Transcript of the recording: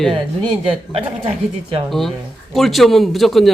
네, 눈이 이제 반짝반짝해지죠. 어? 이제. 꼴찌 오면 무조건.